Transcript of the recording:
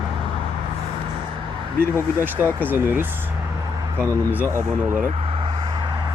Bir hobidaş daha kazanıyoruz kanalımıza abone olarak.